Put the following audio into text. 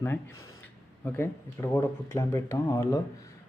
Okay, ఇక్కడ కూడా put lamp పెట్టాం హాల్లో.